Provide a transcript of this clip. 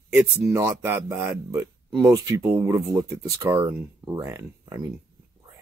It's not that bad, but most people would have looked at this car and ran. I mean, ran.